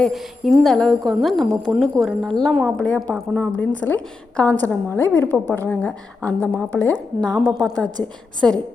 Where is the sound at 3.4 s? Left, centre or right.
Left.